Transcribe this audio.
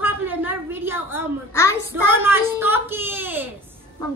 Probably another video, doing our stockings.